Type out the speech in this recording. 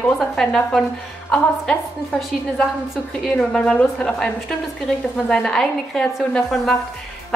Großer Fan davon, auch aus Resten verschiedene Sachen zu kreieren, wenn man mal Lust hat auf ein bestimmtes Gericht, dass man seine eigene Kreation davon macht.